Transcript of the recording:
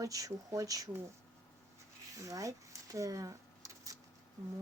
Хочу, хочу. Давайте.